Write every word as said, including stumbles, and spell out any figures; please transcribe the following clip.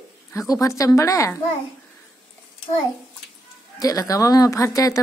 ᱦᱟᱹᱠᱩ ᱯᱷᱟᱨᱪᱟᱢ ᱵᱟᱲᱟᱭᱟ? ᱦᱳᱭ ᱦᱳᱭ᱾ ᱪᱮᱫ ᱞᱮᱠᱟ ᱢᱟᱢᱟ ᱯᱷᱟᱨᱪᱟᱭ?